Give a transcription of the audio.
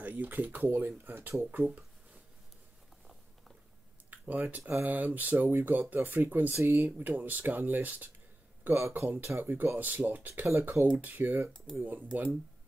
UK calling talkgroup. Right, so we've got the frequency, we don't want a scan list, got a contact, we've got a slot, color code here, we want one.